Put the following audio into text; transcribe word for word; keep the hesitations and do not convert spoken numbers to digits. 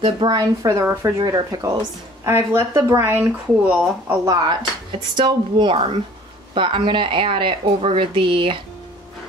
The brine for the refrigerator pickles. I've let the brine cool a lot. It's still warm, but I'm gonna add it over the